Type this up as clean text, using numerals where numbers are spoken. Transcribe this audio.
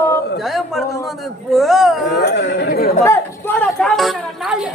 ஜெயம் படத்துல வந்து போ. டேய், போடா காவல்காரன் நாயே.